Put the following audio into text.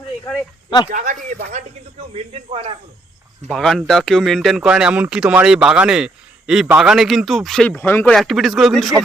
এখানে এই জায়গাটি, এই বাগানটি কিন্তু কেউ মেনটেন করে না এখনো। বাগানটা কেউ মেনটেন করে না, এমনকি তোমার এই বাগানে কিন্তু সেই ভয়ঙ্কর অ্যাক্টিভিটিসগুলো কিন্তু সব।